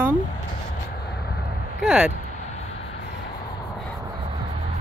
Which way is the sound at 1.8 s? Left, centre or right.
Centre.